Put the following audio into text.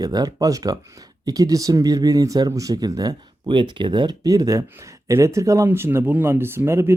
Eder. Başka, iki cisim birbirini iter bu şekilde. Bu etki eder. Bir de elektrik alanı içinde bulunan cisimler bir